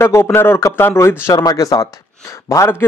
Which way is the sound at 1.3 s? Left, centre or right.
Left.